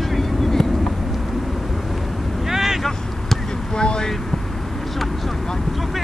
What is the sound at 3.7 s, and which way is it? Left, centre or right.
Vehicle, left.